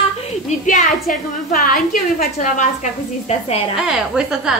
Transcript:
Mi piace come fa, anch'io mi faccio la vasca così stasera. Vuoi assaggiare?